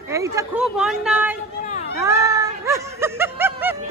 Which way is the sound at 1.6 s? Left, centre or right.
Left.